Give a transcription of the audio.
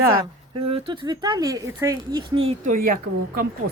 Да. Тут в Італії це їхній той, як його, компост.